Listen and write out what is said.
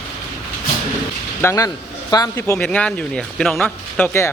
ดังนั้นฟาร์มที่ผมเฮ็ดงานอยู่เนี่ยพี่น้องเนาะเถ้าแก่